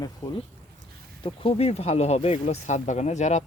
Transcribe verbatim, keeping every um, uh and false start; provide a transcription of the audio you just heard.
ফুল। তো খুবই ভালো হবে এগুলো ছাদ বাগানে যারা।